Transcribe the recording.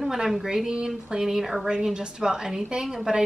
When I'm grading, planning, or writing just about anything, but I